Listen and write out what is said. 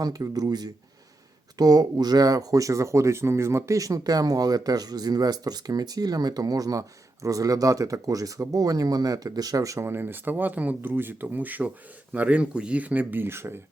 Друзі. Хто вже хоче заходити в нумізматичну тему, але теж з інвесторськими цілями, то можна розглядати також і слабовані монети. Дешевше вони не ставатимуть, друзі, тому що на ринку їх не більшає.